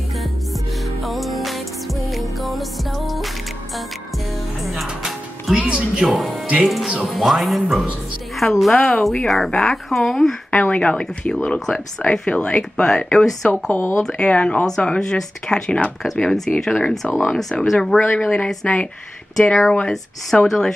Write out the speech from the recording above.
On next, we ain't gonna slow up now. And now, please enjoy Days of Wine and Roses. Hello, we are back home. I only got like a few little clips, I feel like, but it was so cold, and also I was just catching up because we haven't seen each other in so long. So it was a really, really nice night. Dinner was so delicious.